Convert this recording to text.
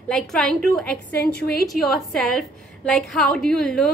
Like trying to accentuate yourself, like how do you look.